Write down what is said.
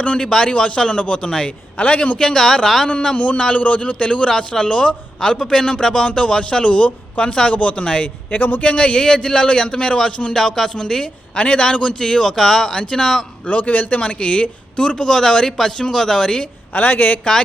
నుండి భారీ వర్షాలు ఉండబోతున్నాయి. అలాగే ముఖ్యంగా రానున్న 3-4 రోజులు తెలుగు రాష్ట్రాల్లో అల్పపీడనం ప్రభావంతో వర్షాలు కొనసాగబోతున్నాయి. ఇక ముఖ్యంగా ఏ ఏ జిల్లాలో ఎంత మేర వర్షం ఉండే అవకాశం ఉంది అనే దాని గురించి ఒక అంచనాలోకి వెళ్తే మనకి తూర్పుగోదావరి, పశ్చిమ గోదావరి, అలాగే